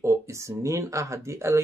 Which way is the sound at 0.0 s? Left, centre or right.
Right.